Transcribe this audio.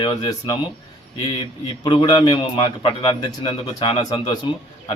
సేవలు చేస్తున్నాము. ఇప్పుడు కూడా మేము మాకు పట్టణ అందించినందుకు చాలా సంతోషము.